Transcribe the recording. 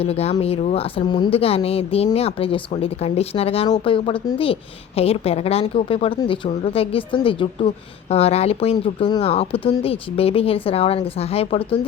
మీరు అసలు ముందుగానే దీన్నే అప్లై చేసుకోండి. ఇది కండిషనర్గాను ఉపయోగపడుతుంది, హెయిర్ పెరగడానికి ఉపయోగపడుతుంది, చుండ్రు తగ్గిస్తుంది, జుట్టు రాలిపోయిన జుట్టును ఆపుతుంది, బేబీ హెయిర్స్ రావడానికి సహాయపడుతుంది.